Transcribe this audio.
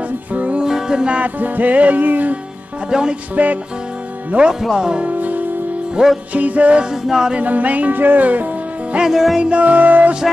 Some truth tonight to tell you, I don't expect no applause. Oh, Jesus is not in a manger, and there ain't no